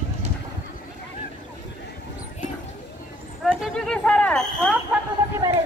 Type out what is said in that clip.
প্রতিযোগী ছাড়া সব ছাত্রছাত্রী বাইরে।